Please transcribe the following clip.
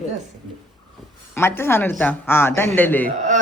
മറ്റേ സാധനം എടുത്താ? ആ, അതല്ലേ.